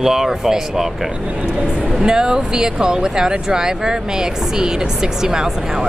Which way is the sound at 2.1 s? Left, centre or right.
Centre.